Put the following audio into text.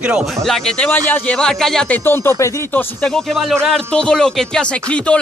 La que te vayas a llevar, cállate tonto Pedrito. Si tengo que valorar todo lo que te has escrito,